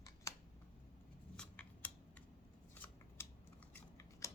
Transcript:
(no speech)